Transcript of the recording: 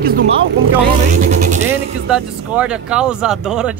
Do mal? Como que é o nome aí? Fênix da Discórdia, causadora.